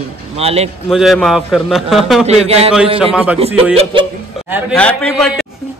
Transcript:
मालिक मुझे माफ करना, फिर से कोई क्षमा बख्शी हुई हो तो। Happy birthday.